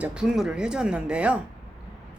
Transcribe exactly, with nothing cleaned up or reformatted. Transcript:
분무를 해줬는데요.